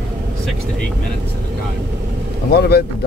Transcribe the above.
6 to 8 minutes at a time. And what about the